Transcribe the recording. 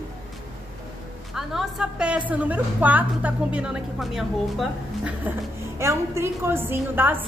A nossa peça número 4 tá combinando aqui com a minha roupa. É um tricôzinho das